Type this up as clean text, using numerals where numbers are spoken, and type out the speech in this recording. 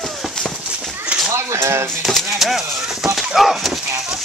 Well, I would too. I mean, like after the rough.